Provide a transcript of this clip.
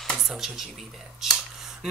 And so should you be, bitch.